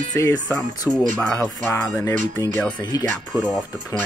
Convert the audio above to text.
Said something to her about her father and everything else, and he got put off the plane.